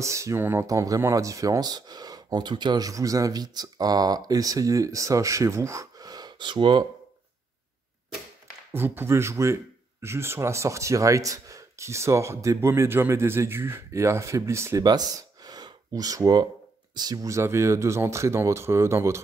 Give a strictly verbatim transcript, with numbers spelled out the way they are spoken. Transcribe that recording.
Si on entend vraiment la différence. En tout cas, je vous invite à essayer ça chez vous. Soit vous pouvez jouer juste sur la sortie right qui sort des beaux médiums et des aigus et affaiblisse les basses. Ou soit, si vous avez deux entrées dans votre, dans votre